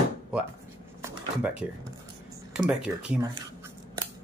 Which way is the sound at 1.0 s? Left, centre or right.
Centre.